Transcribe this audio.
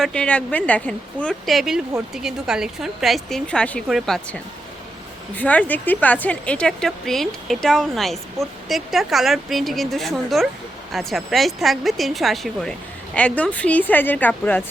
রাখবেন। দেখেন পুরো টেবিল ভর্তি কিন্তু কালেকশন, প্রাইস 380 করে পাচ্ছেন। ভিউয়ার্স দেখতেই পাচ্ছেন এটা একটা প্রিন্ট, এটাও নাইস, প্রত্যেকটা কালার প্রিন্ট কিন্তু সুন্দর। আচ্ছা, প্রাইস থাকবে 380 করে, একদম ফ্রি সাইজের কাপড় আছে।